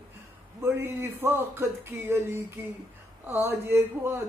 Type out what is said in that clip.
बड़ी रिफाकत की अली की। आज एक बार।